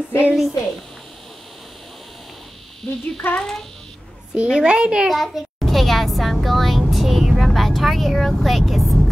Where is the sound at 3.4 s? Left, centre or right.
Centre.